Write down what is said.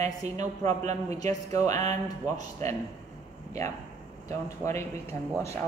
Messy, no problem. We just go and wash them. Yeah, don't worry, we can wash our